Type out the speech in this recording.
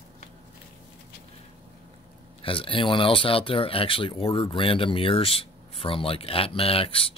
Has anyone else out there actually ordered random mirrors from like APMEX,